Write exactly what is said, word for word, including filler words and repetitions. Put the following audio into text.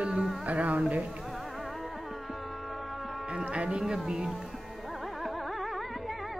A loop around it and adding a bead.